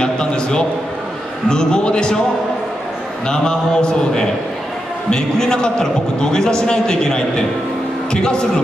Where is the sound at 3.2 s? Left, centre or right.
Centre.